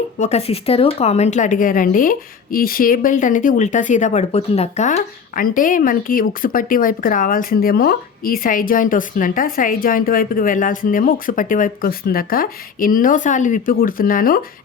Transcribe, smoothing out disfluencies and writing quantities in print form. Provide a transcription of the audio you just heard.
ఒక సిస్టరు కామెంట్లో అడిగారండి, ఈ షేప్ బెల్ట్ అనేది ఉల్టా సీదా పడిపోతుంది అక్క, అంటే మనకి ఉక్సు పట్టి వైపుకి రావాల్సిందేమో ఈ సైడ్ జాయింట్ వస్తుందంట, సైడ్ జాయింట్ వైపుకి వెళ్ళాల్సిందేమో ఉక్సు పట్టి వైపుకి వస్తుందక్క. ఎన్నోసార్లు విప్పి కుడుతున్నాను.